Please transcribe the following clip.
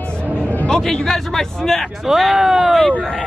Okay, you guys are my snacks, okay? Whoa. Wave your hand.